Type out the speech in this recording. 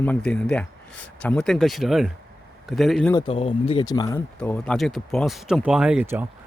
되어 있는데 잘못된 글씨를 그대로 읽는 것도 문제겠지만 또 나중에 또 수정 보완해야겠죠.